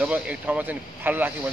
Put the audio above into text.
जब एक ठाउँमा चाहिँ फाल राख्यो भने।